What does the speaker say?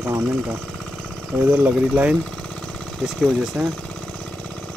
काम है इनका। और इधर लग रही लाइन, इसकी वजह से।